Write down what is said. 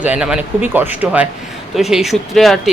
যায় না, মানে খুবই কষ্ট হয়। তো সেই সূত্রে আর।